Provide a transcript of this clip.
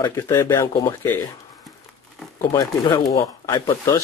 Para que ustedes vean cómo es mi nuevo iPod Touch.